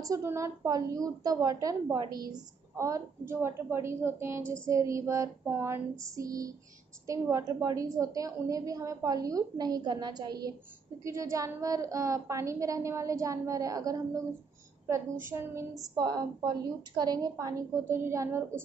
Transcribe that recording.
Also do not pollute the water bodies. और जो water bodies होते हैं जैसे रिवर, पॉन्ड, सी, जितने भी वाटर बॉडीज़ होते हैं उन्हें भी हमें पॉल्यूट नहीं करना चाहिए, क्योंकि जो जानवर पानी में रहने वाले जानवर है, अगर हम लोग प्रदूषण मीन्स पॉल्यूट करेंगे पानी को तो जो जानवर उस।